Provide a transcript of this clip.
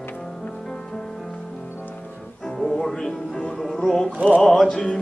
어린 눈으로 가지.